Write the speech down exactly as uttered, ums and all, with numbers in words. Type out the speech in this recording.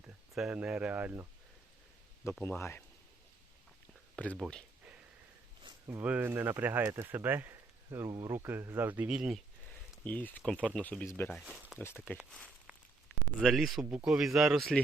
Це нереально допомагає при зборі. Ви не напрягаєте себе, руки завжди вільні і комфортно собі збираєте. Ось такий. Заліз у букові зарослі.